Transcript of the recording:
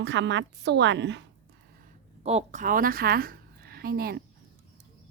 ค่ะมัดส่วน กกเขานะคะ ให้แน่น